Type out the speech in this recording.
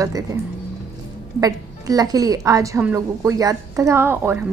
जाते थे। But luckily आज हम लोगों को याद था और हम।